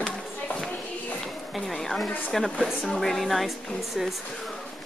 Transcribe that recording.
Anyway, I'm just going to put some really nice pieces.